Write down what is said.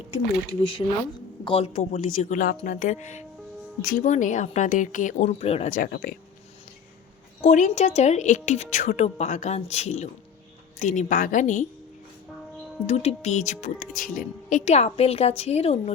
একটি মোটিভেশনাল গল্প বলি, যেগুলো আপনাদের জীবনে আপনাদেরকে অনুপ্রেরণা জাগাবে। করিম চাচার একটি ছোট বাগান ছিল। তিনি বাগানে দুটি বীজ পুঁতেছিলেন, একটি আপেল গাছের, অন্য।